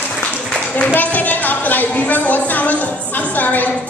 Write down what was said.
The president of the Liberian Old Timers, I'm sorry,